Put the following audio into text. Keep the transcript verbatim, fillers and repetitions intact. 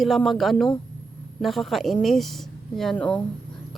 Sila mag ano, nakakainis. Yan oh.